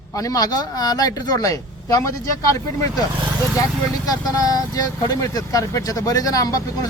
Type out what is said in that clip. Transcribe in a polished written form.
आणि मागं लायटर जोडला आहे. त्यामध्ये जे कार्पेट मिळतं, जे गॅस वेल्डिंग करताना जे खडे मिळतात कार्पेटचे, तर बरेच जण आंबा पिकवण्यासाठी.